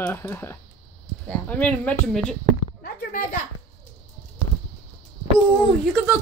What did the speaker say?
Yeah. I made a Mecha Midget. Mecha Midget. Ooh, you can build.